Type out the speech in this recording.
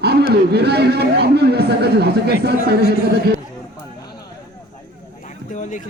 आमलोली, वीरा eleven आमलोली या संघाची धावसंख्या 7. पहिल्या षटकाचा खेळ.